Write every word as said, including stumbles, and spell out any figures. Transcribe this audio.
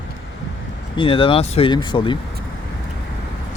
Yine de ben söylemiş olayım.